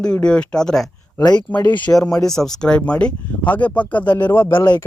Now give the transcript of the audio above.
Video ಇಷ್ಟ ಆದರೆ like ಮಾಡಿ, ಶೇರ್ ಮಾಡಿ, ಸಬ್ಸ್ಕ್ರೈಬ್ ಮಾಡಿ, ಹಾಗೆ ಪಕ್ಕದಲ್ಲಿರುವ ಬೆಲ್ ಐಕನ್.